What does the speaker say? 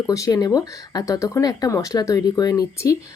কষিয়ে নেব। আর ততক্ষণে একটা মশলা তৈরি করে নিচ্ছি।